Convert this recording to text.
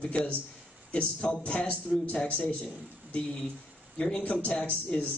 Because it's called pass-through taxation. Your income tax is